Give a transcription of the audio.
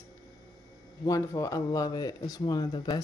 Wonderful. I love it. It's one of the best.